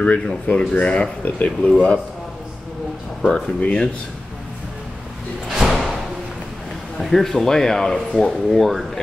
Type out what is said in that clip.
Original photograph that they blew up for our convenience. Now here's the layout of Fort Ward.